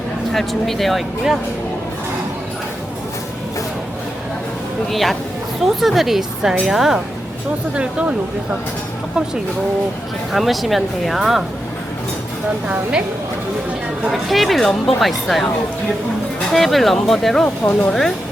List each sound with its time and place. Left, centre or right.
0.3 s speech: centre
4.9 s a woman's voice: centre
10.3 s speech: centre
12.6 s a woman's voice: centre
14.0 s speech: centre
16.5 s speech: centre